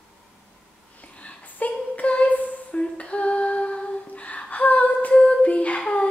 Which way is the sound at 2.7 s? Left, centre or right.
Left.